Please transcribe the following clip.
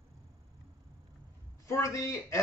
For the